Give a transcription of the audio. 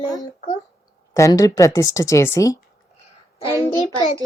తండ్రి ప్రతిష్ఠ చేసి. తండ్రి.